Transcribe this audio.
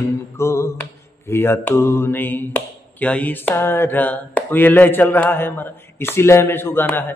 को किया तूने क्या इशारा, तो ये लय चल रहा है हमारा, इसी लय में इसको गाना है।